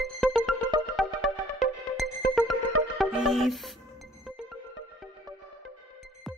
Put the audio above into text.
Beef.